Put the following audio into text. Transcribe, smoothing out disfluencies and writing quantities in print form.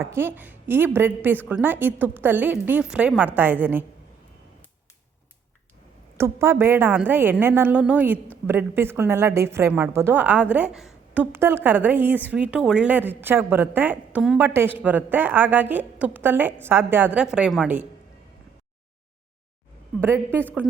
ಹಾಕಿ ಈ ಬ್ರೆಡ್ ಪೀಸ್ಗಳನ್ನ ಈ ತುಪ್ಪದಲ್ಲಿ ಡೀಪ್ ಫ್ರೈ ಮಾಡ್ತಾಯಿದ್ದೀನಿ. ತುಪ್ಪ ಬೇಡ ಅಂದರೆ ಎಣ್ಣೆನಲ್ಲೂ ಈ ಬ್ರೆಡ್ ಪೀಸ್ಗಳನ್ನೆಲ್ಲ ಡೀಪ್ ಫ್ರೈ ಮಾಡ್ಬೋದು. ಆದರೆ ತುಪ್ಪದಲ್ಲಿ ಕರೆದ್ರೆ ಈ ಸ್ವೀಟು ಒಳ್ಳೆ ರಿಚ್ಚಾಗಿ ಬರುತ್ತೆ, ತುಂಬ ಟೇಸ್ಟ್ ಬರುತ್ತೆ. ಹಾಗಾಗಿ ತುಪ್ಪದಲ್ಲೇ ಸಾಧ್ಯ ಆದರೆ ಫ್ರೈ ಮಾಡಿ. ಬ್ರೆಡ್ ಪೀಸ್ಗಳನ್ನ.